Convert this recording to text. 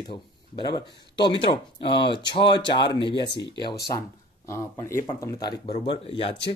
થયું, બરાબર. તો મિત્રો, 6/4/89 એ અવસાન, પણ એ પણ તમને તારીખ બરોબર યાદ છે.